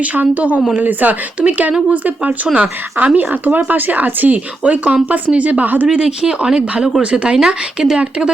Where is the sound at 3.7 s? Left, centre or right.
Right.